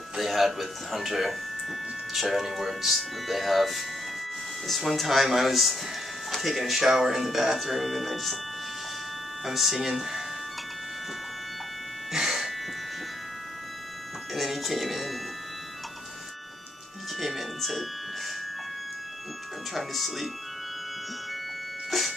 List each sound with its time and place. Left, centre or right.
0.2 s speech: centre
9.4 s speech: centre
12.1 s music: centre
14.3 s music: centre
17.2 s music: centre
19.7 s speech: centre
21.9 s a sound: centre